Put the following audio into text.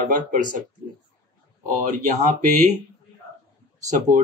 बार पड़ सकती है। और यहाँ पे सपोर्ट।